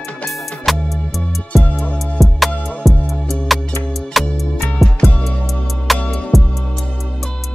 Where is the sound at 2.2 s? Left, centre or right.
Centre.